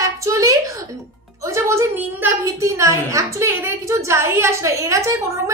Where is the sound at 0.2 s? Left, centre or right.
Right.